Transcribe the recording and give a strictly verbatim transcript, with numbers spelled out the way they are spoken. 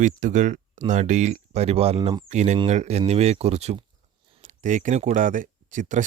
വിത്തുകൾ, നടീൽ, പരിപാലനം, ഇനങ്ങൾ എന്നിവയെക്കുറിച്ചും തേക്കിനെ കൂടാതെ ചിത്ര.